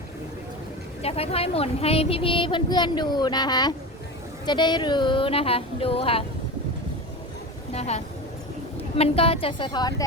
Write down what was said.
จะค่อยๆหมุนให้พี่ๆเพื่อนๆดูนะคะ จะได้รู้นะคะ ดูค่ะ นะคะ มันก็จะสะท้อนแต่